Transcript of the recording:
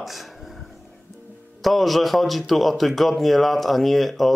To, że chodzi tu o tygodnie lat, a nie o